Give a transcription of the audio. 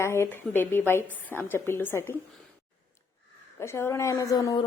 आहेत baby wipes आमच्या पिल्लूसाठी. कशावरून? ॲमेझॉनवरून.